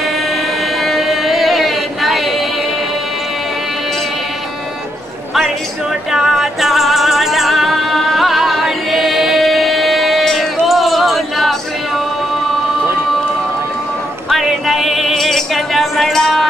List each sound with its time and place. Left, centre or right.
0.8 s music: centre
6.1 s music: centre
14.3 s a sound: centre